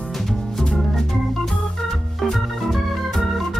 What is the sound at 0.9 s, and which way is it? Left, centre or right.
Organ, centre.